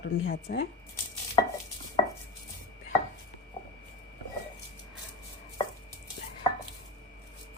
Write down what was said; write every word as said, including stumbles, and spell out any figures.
घ्यायचं आहे.